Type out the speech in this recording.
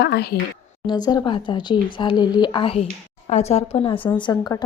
आहे. नजर भाताची झालेली आहे. आजारपण असन, संकट.